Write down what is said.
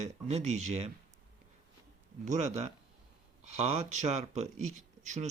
Ne diyeceğim? Burada A çarpı X, şunu.